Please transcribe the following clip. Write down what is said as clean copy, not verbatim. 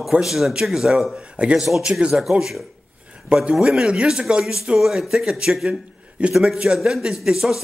Questions on chickens. I guess all chickens are kosher. But the women years ago used to take a chicken, used to make chicken, then they saw.